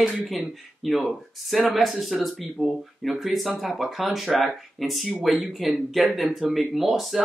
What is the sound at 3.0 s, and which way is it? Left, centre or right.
Speech, centre.